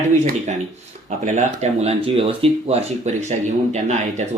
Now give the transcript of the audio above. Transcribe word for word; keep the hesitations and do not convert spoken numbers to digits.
आठवीच्या ठिकाणी आपल्याला त्या मुलांची व्यवस्थित वार्षिक परीक्षा घेऊन त्यांना आहे त्याच.